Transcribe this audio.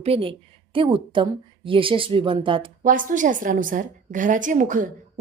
कृपेने ते उत्तम यशस्वी बनतात. वास्तुशास्त्रानुसार घराचे मुख.